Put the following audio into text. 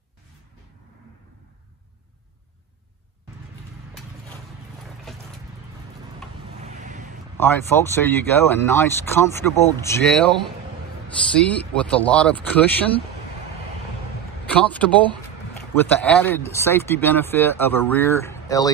All right, folks, there you go. A nice, comfortable gel seat with a lot of cushion. Comfortable with the added safety benefit of a rear LED.